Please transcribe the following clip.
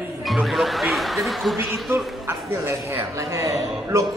Loku-lokubi. Jadi kubi itu artinya leher. Leher.